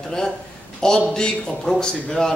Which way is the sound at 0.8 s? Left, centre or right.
Centre.